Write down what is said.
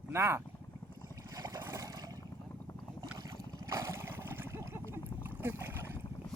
না।